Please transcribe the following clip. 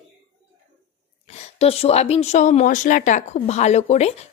তো সোয়াবিন সহ মশলাটা খুব ভালো করে